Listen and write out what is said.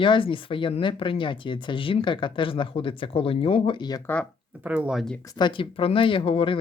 Своє неприйняття. Ця жінка, яка теж знаходиться коло нього і яка при владі. Кстати, про неї говорили.